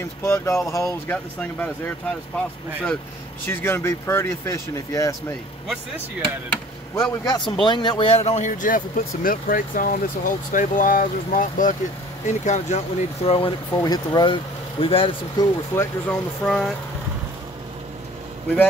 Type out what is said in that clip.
Plugged all the holes, got this thing about as airtight as possible. Hey. So she's going to be pretty efficient if you ask me. What's this you added? Well, we've got some bling that we added on here, Jeff. We put some milk crates on. This will hold stabilizers, mop bucket, any kind of junk we need to throw in it before we hit the road. We've added some cool reflectors on the front. We've